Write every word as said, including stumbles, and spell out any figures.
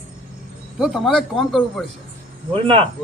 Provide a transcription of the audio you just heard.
તો તમારે કોમ કરવું પડશે. બોલમાં.